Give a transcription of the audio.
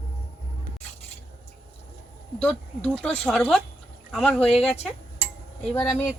দুটো শরবত আমার হয়ে গেছে। এইবার আমি।